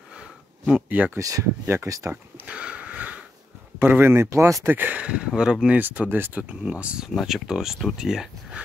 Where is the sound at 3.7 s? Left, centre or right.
Right.